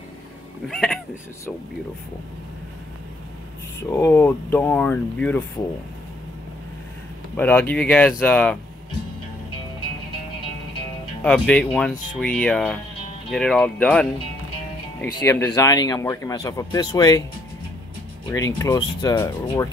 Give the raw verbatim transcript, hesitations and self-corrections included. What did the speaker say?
Man, this is so beautiful. So darn beautiful. But I'll give you guys a update once we uh, get it all done. You see I'm designing, I'm working myself up this way. We're getting close to, we're working.